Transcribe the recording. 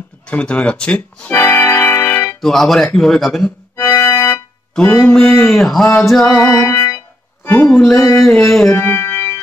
থেমে থেমে গাচ্ছি। তো আবার একইভাবে গাবেন। তুমি হাজার ফুলের।